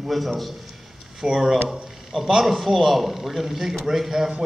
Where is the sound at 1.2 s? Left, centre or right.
Centre.